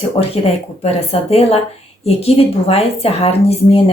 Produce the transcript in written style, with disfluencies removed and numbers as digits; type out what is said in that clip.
Цю орхідейку пересадила, які відбуваються гарні зміни.